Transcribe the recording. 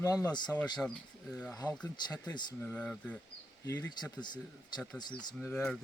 Yunan'la savaşan halkın çete ismini verdi. İyilik çetesi ismini verdi.